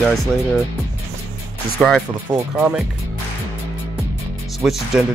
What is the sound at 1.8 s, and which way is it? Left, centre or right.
Speech, centre.